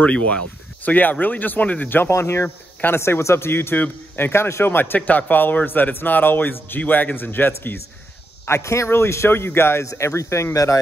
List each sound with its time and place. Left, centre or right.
0.0 s speech: left
2.1 s a man's voice: left
8.5 s a man's voice: left
9.8 s speech: left